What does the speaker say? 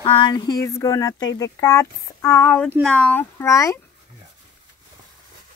And he's gonna take the cats out now, right? Yeah.